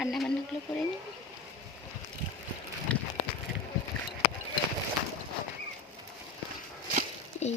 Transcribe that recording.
রান্না বান্নাগুলো করে নিই। এই।